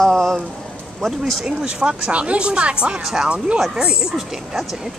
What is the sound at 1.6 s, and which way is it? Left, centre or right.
Speech, right.